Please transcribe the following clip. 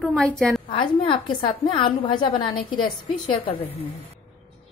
To my channel. आज मैं आपके साथ में आलू भाजा बनाने की रेसिपी शेयर कर रही हूँ।